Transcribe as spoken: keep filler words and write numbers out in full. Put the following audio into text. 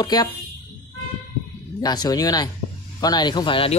Kép. Giả sử như thế này, con này thì không phải là diode.